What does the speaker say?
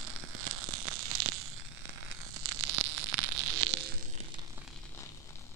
(no speech)